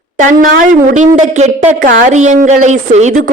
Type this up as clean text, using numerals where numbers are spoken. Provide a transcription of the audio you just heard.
தன்னால் முடிந்த கெட்ட காரியங்களை செய்து